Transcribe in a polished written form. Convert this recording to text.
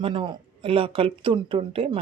మనం ఇలా కలుపుతూ ఉంటుంటే.